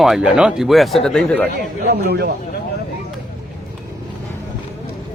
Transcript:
ပါပြီဗျာနော်ဒီပွဲက17သိန်းဖြစ်သွားပြီ။ မလို့ရောပါ။